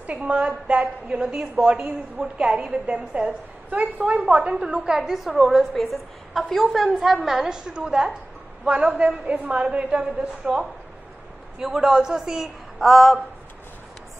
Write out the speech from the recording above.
Stigma that these bodies would carry with themselves. So it's so important to look at these sororal spaces. A few films have managed to do that. One of them is Margarita with the Straw. You would also see